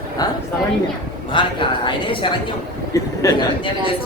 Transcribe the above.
మనకి ఆయనే శరణ్యం. శరణ్యం.